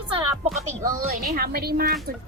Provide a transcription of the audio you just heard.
จะปกติเลยนะคะไม่ได้มากจน